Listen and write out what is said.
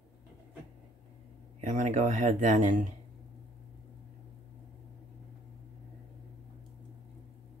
I'm going to go ahead then and